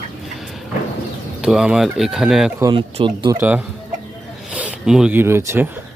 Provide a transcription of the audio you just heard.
তো আমার এখানে এখন 14টা মুরগি রয়েছে।